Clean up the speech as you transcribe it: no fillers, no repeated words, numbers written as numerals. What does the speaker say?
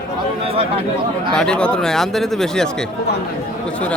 পাটিপত্র নাই, আমদানি তো বেশি আজকে, প্রচুর।